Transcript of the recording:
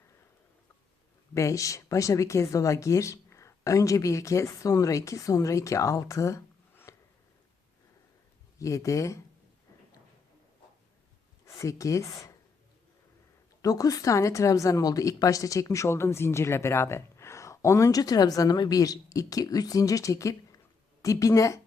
5, başına bir kez dola gir. Önce bir kez, sonra 2, sonra 2, 6, 7, 8, 9 tane trabzanım oldu. İlk başta çekmiş olduğum zincirle beraber. 10. trabzanımı 1, 2, 3 zincir çekip dibine.